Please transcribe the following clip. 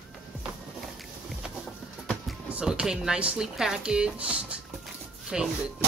So it came nicely packaged. Came with